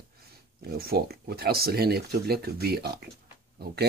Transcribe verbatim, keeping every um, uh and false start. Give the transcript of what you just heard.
أربعة، وتحصل هنا يكتب لك V R، okay.